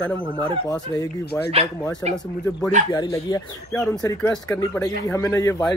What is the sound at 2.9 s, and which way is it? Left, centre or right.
Speech, centre.